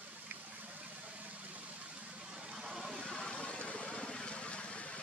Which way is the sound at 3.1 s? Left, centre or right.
Left.